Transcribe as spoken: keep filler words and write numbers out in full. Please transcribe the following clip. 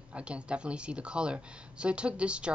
I can definitely see the color. So I took this jar.